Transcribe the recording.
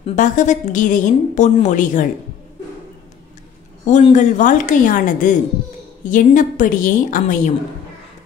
பகவத்கீதையின் பொன்மொழிகள். உங்கள் வாழ்க்கையானது எண்ணப்படியே அமையும்.